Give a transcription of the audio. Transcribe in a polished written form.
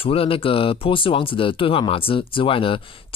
除了那个波斯王子的兑换码之外呢，